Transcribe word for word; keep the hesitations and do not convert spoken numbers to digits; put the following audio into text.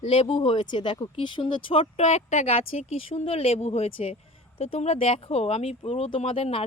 লেবু হয়েছে। দেখো কি সুন্দর ছোট্ট একটা গাছে কি সুন্দর লেবু হয়েছে। তো তোমরা দেখো, আমি পুরো তোমাদের।